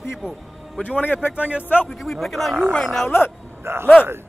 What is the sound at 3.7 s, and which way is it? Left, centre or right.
Speech, right.